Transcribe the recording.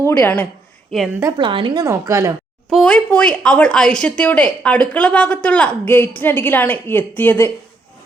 കൂടിയാണ്. എന്താ പ്ലാനിങ് നോക്കാലോ. പോയി പോയി അവൾ ഐഷത്തയുടെ അടുക്കള ഭാഗത്തുള്ള ഗേറ്റിനരികിലാണ് എത്തിയത്.